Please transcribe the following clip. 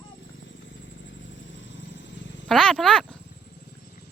พลาดพลาด.